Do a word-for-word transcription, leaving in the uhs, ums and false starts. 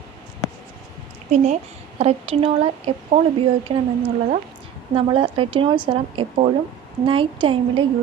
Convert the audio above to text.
പിന്നെ റെറ്റിനോൾ എപ്പോൾ ഉപയോഗിക്കണമെന്നുള്ളത്, നമ്മൾ റെറ്റിനോൾ സിറം എപ്പോഴും നൈറ്റ് ടൈമിൽ.